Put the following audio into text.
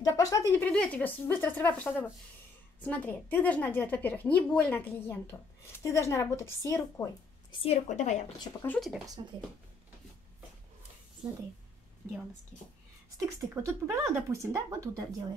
Да пошла ты, не приду, я тебе быстро срываю, пошла домой. Смотри, ты должна делать, во-первых, не больно клиенту. Ты должна работать всей рукой. Всей рукой. Давай я вот еще покажу тебе, посмотри. Смотри, где волоски. Стык-стык. Вот тут побрала, допустим, да, вот тут делаешь.